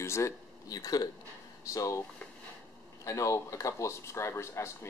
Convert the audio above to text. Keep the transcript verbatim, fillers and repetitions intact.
Use it, you could. So I know a couple of subscribers asked me.